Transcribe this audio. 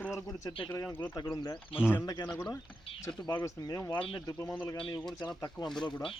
ఇప్పటి వరకు కూడా చెట్టు ఎక్కడికైనా గ్రోత్ తగ్గడం లే. మంచి ఎండకైనా కూడా చెట్టు బాగా వస్తుంది. మేము వాడిన డ్రిప్ మందులు కానీ ఇవి కూడా చాలా తక్కువ అందులో కూడా.